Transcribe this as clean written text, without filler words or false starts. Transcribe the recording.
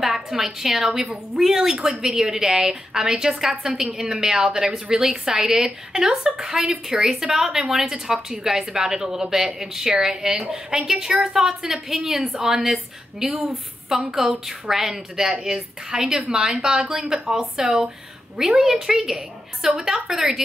Back to my channel. We have a really quick video today. I just got something in the mail that I was really excited and also kind of curious about, and I wanted to talk to you guys about it a little bit and share it and get your thoughts and opinions on this new Funko trend that is kind of mind-boggling but also really intriguing. So without further ado,